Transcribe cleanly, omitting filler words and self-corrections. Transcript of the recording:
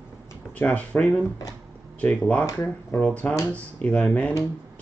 Josh Freeman, Jake Locker, Earl Thomas, Eli Manning,